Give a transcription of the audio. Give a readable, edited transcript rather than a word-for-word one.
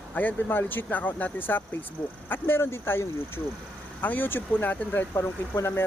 Ayan po yung mga legit na account natin sa Facebook. At meron din tayong YouTube. Ang YouTube po natin, Red Parunquin po, na meron.